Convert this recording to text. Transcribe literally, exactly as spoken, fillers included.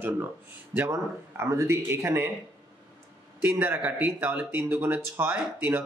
জন্য। যেমন আমরা যদি এখানে তিন দ্বারা কাটি তাহলে তিন দুগুণে ছয়, তিন।